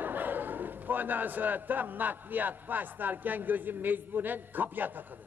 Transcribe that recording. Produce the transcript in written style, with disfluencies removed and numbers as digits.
Ondan sonra tam nakliyat başlarken gözüm mecburen kapıya takılır.